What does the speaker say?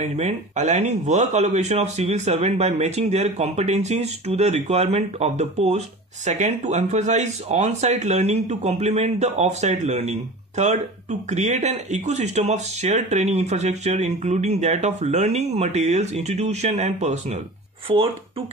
Management, aligning work allocation of civil servant by matching their competencies to the requirement of the post. Second, to emphasize on-site learning to complement the off-site learning. Third, to create an ecosystem of shared training infrastructure, including that of learning materials, institution and personnel. Fourth, to